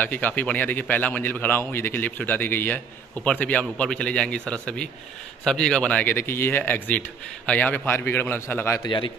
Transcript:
बाकी काफ़ी बढ़िया। देखिए पहला मंजिल पर खड़ा हूँ, ये देखिए लिफ्ट सुविधा दी गई है, ऊपर से भी आप ऊपर भी चले जाएंगे, इस तरह से भी सब जगह बनाए गए। देखिए ये है एग्जिट, यहाँ पे फायर ब्रिगेड वाला अच्छा लगा है, तैयारी।